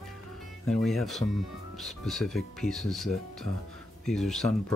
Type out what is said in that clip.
Then we have some specific pieces that these are